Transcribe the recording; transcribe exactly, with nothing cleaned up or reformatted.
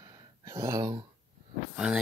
Hello, my name.